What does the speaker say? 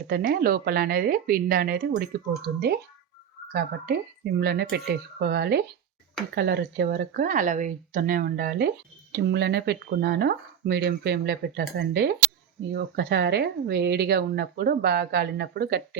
అయితేనే లోపల అనేది పిండి అనేది ఉడికిపోతుంది. కాబట్టి సిమ్లోనే పెట్టేసుకోవాలి. ఈ కలర్ వచ్చే వరకు అలా వేస్తూనే ఉండాలి. సిమ్లోనే పెట్టుకున్నాను, మీడియం ఫ్లేమ్లో పెట్టకండి. ఈ ఒక్కసారి వేడిగా ఉన్నప్పుడు బాగా కాలినప్పుడు గట్టి.